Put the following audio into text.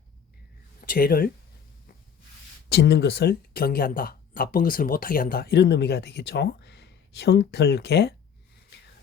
죄를 짓는 것을 경계한다. 나쁜 것을 못하게 한다. 이런 의미가 되겠죠. 형틀개.